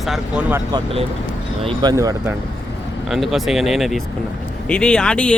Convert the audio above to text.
Sir phone పట్టుకోవట్లేదు, ఇబ్బంది పడతాడు, అందుకోసం ఇక నేనే తీసుకున్నా. ఇది ఆడి.